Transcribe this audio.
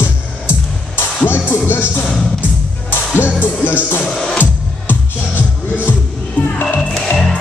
Right foot, left stump. Left foot, left stump. Cha-cha, real smooth.